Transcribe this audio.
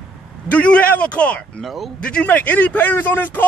Do you have a car? No. Did you make any payments on this car?